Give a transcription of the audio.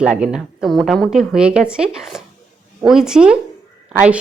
লাগে না। তো মোটামুটি হয়ে গেছে। ওই যে।